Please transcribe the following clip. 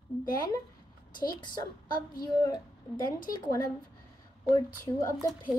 Then take one of or two of the